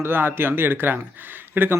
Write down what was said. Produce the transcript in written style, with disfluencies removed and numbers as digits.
தான் ஆர்த்தியை வந்து எடுக்கிறாங்க. எடுக்கும்.